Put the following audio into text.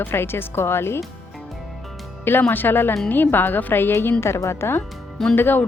Fry చేసుకోవాలి. ఇలా మసాలాలన్నీ బాగా ఫ్రై అయిన తర్వాత ముందుగా